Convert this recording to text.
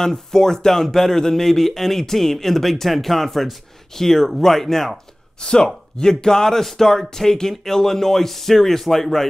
On fourth down better than maybe any team in the Big Ten Conference here right now. So you gotta start taking Illinois serious right